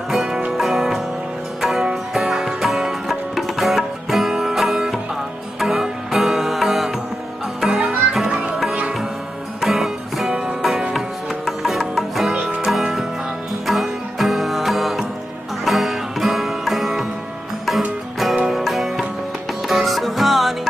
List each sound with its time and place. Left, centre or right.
0.1 s music: centre
8.3 s music: centre
9.6 s music: centre
18.5 s music: centre